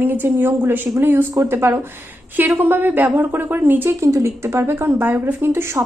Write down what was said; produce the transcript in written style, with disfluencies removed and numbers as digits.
এর যে নিয়মগুলো সেগুলো ইউজ করতে পারো। সেরকমভাবে ব্যবহার করে করে নিজেই কিন্তু লিখতে পারবে, কারণ বায়োগ্রাফি কিন্তু সব।